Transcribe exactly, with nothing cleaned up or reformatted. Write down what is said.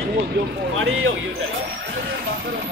ماڑی ہو گئی وچاری۔